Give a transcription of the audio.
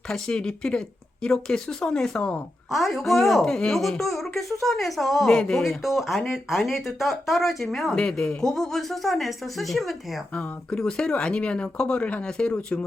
다시 리필해 이렇게 수선해서 아, 요거요. 아니면 예, 예. 요것도 이렇게 수선해서 거기 또 안에도 떨어지면 그 부분 수선해서 쓰시면 돼요. 그리고 새로 아니면은 커버를 하나 새로 주문.